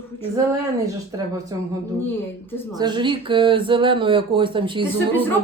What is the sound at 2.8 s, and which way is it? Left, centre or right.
Speech, centre.